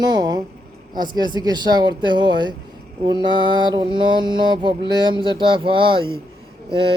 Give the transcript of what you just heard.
আজকে চিকিৎসা করতে হয়। ওনার অন্য অন্য প্রবলেম যেটা পাই।